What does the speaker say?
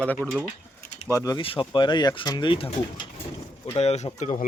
আলাদা করে দেবো, বাদ বাকি সব পায়রাই একসঙ্গেই থাকুক, ওটাই আরও সব থেকে ভালো।